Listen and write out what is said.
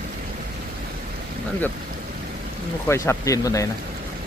มันก็บ่ค่อยชัดเจนปานใดนะ